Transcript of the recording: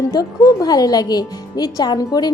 তো খুব ভালো লাগে। দিয়ে চান করে।